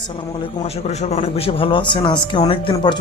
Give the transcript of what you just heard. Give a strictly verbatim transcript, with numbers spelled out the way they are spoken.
আসসালামু আলাইকুম, আশা করি সবাই অনেক বেশি ভালো আছেন। আজকে অনেকদিন পর।